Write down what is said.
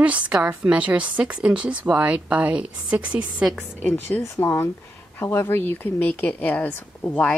Scarf measures 6 inches wide by 66 inches long. However, you can make it as wide.